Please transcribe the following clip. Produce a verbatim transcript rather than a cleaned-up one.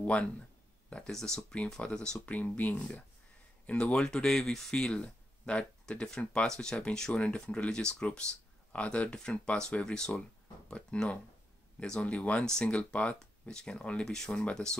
One, that is the Supreme Father, the Supreme Being. In the world today, we feel that the different paths which have been shown in different religious groups are the different paths for every soul. But no, there's only one single path which can only be shown by the